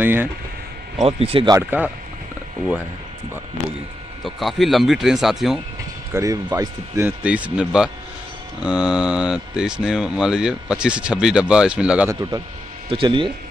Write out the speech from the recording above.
नहीं है। और पीछे गार्ड का वो है बोगी। तो काफ़ी लंबी ट्रेन साथियों, करीब 22-23 डब्बा, 23 नहीं मान लीजिए 25 से 26 डब्बा इसमें लगा था टोटल। तो चलिए।